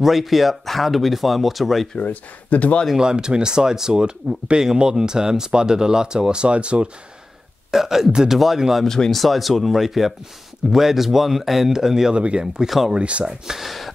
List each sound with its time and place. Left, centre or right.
0.0 s speech: centre
2.0 s speech: left
3.0 s speech: centre
7.7 s speech: centre
8.8 s speech: centre
9.2 s speech: centre
12.2 s speech: right
12.6 s speech: centre
12.9 s speech: right
13.2 s speech: centre
13.7 s a sound: centre